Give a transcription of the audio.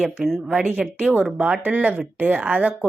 பின் வடிகட்டி ஒரு பாட்டிலில் விட்டு அதை.